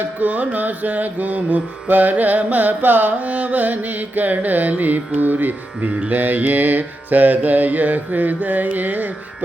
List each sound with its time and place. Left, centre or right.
0.2 s music: right
5.9 s mantra: right
6.1 s music: right